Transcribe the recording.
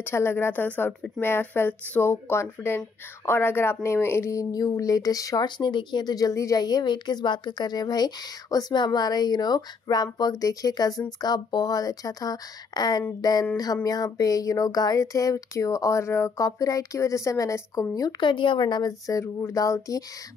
अच्छा लग रहा था उस आउटफिट में। I felt so confident. और अगर आपने मेरी new latest shorts नहीं देखी है तो जल्दी जाइए, वेट किस बात का कर रहे हैं भाई। उसमें हमारा रैंप वॉक देखिए कज़न्स का, बहुत अच्छा था। एंड then हम यहाँ पे गा रहे थे क्यों, और कॉपीराइट की वजह से मैंने इसको म्यूट कर दिया, वरना मैं ज़रूर डालती।